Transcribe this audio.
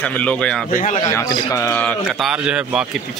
में लोग हैं यहाँ पे, यहाँ की कतार जो है बाकी पीछे।